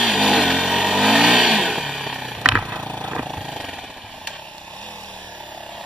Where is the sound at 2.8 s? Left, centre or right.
Left.